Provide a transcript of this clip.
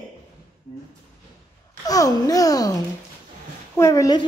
Oh no. Whoever lived